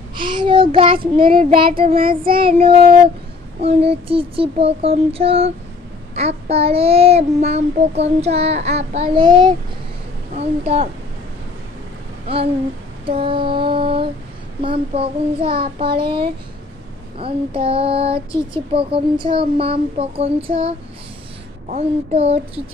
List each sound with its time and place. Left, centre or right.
0.1 s child singing: centre
1.8 s child singing: right
2.4 s child singing: right
13.0 s child singing: right